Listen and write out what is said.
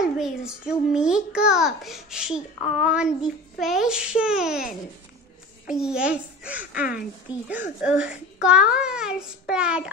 Always do makeup. She on the fashion. Yes, and the car spread.